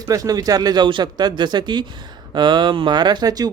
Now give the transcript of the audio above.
प्रश्न विचारले जाऊ शकतात, जसं की महाराष्ट्राची.